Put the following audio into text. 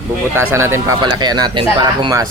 Bubutasan natin, papalakihan natin para pumasok.